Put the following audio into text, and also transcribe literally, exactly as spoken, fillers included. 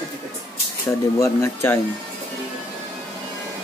Bisa dibuat ngaca ini.